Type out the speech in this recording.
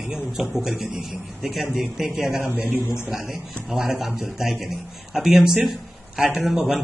उन सबको करके देखेंगे। देखिए हम देखते हैं कि अगर हम वैल्यू मूव करा लें हमारा काम चलता है कि नहीं। अभी हम सिर्फ आइटम नंबर 1।